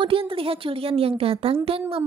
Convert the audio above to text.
Kemudian terlihat Julian yang datang dan